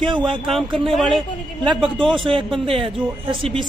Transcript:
किया हुआ है काम करने वाले लगभग 201 बंदे हैं जो SCBC।